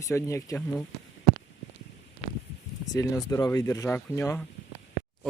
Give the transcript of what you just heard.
Сьогодні як тягнув. Сильно здоровий держак у нього.